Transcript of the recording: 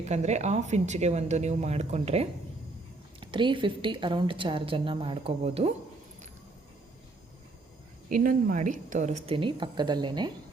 ಬೇಕಂದರೆ ಹಾಫ್ ಇಂಚಿಗೆ ಒಂದು ನೀವು ಮಾಡಿಕೊಂಡ್ರೆ 350 ಅರೌಂಡ್ ಚಾರ್ಜನ್ನು ಮಾಡ್ಕೋಬೋದು. ಇನ್ನೊಂದು ಮಾಡಿ ತೋರಿಸ್ತೀನಿ ಪಕ್ಕದಲ್ಲೇ.